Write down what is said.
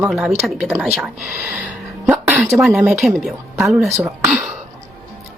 မလာပြီးထပ်ပြီးပြဿနာရှာတယ်နော်။ကျမနာမည်ထည့်မပြောဘာလို့လဲဆိုတော့။